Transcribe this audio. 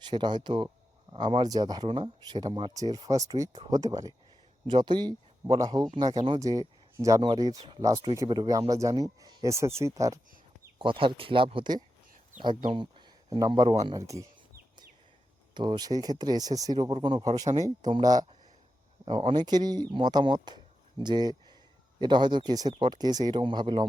সেটা হয়তো আমার যা ধারণা সেটা মার্চের ফার্স্ট উইক হতে পারে। যতই বলা হোক না কেন যে জানুয়ারির লাস্ট উইকে বেরোবে, আমরা জানি এসএসসি তার কথার খিলাফ হতে একদম নাম্বার ওয়ান আর কি। তো সেই ক্ষেত্রে এসএসসির ওপর কোনো ভরসা নেই। তোমরা অনেকেরই মতামত যে এটা হয়তো কেসের পর কেস এইরকমভাবে লম্বা।